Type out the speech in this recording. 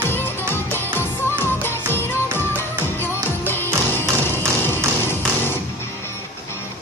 だけの空が広がるように。